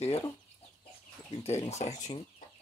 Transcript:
Inteirinho certinho.